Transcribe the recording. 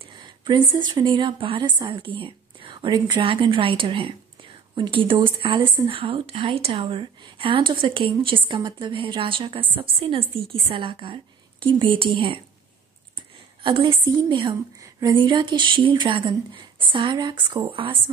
Princess रनेरा 12 साल की हैं और एक ड्रैगन राइडर हैं। उनकी दोस्त Alicent Hightower, hand of the king, जिसका मतलब है राजा का सबसे नज़दीकी सलाहकार, की बेटी है। अगले सीन में हम रनीरा के शील्ड ड्रैगन सायरैक्स को आसमान।